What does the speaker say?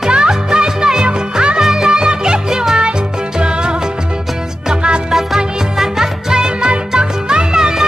Taytayuq, ama llakichiwaychu. Ñuqapas qan hina kasqaymanta mana.